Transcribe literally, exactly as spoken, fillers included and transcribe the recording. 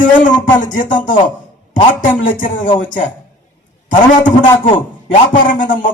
వేల రూపాయల జీతంతో పార్ట్ టైం లెక్చరర్గా వచ్చా. తర్వాత నాకు వ్యాపారం మీద.